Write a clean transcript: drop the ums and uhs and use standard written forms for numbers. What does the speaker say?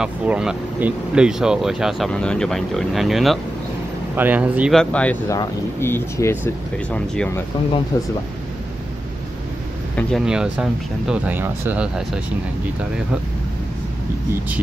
福隆的因绿色我下上方的90903元了。8点31分，8月13号以117S 推送基隆的观光特斯版。2023偏豆台4号彩色新城际大联合117。